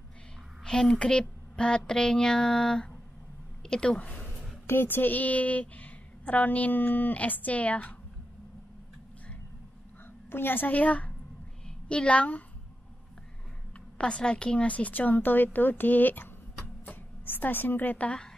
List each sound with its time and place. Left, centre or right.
0.7 s a woman's voice: centre
4.6 s a woman's voice: left
10.3 s a woman's voice: left
13.9 s a woman's voice: centre